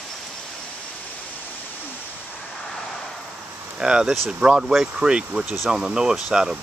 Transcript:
This is Broadway Creek, which is on the north side of